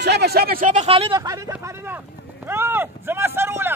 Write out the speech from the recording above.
شابه شابه شابه، خالده خالده خالده، زما سر ولا.